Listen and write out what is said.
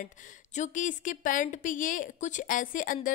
जो कि इसके पैंट पे ये कुछ ऐसे अंदर।